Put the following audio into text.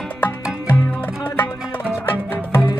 وقالوا لي واش عندك فيه.